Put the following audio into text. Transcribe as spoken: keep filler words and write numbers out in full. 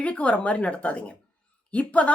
இழுக்கு வர மாதிரி நடத்தாதீங்க. இப்பதான்.